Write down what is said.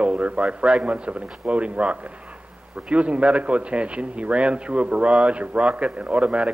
Shoulder by fragments of an exploding rocket. Refusing medical attention, he ran through a barrage of rocket and automatic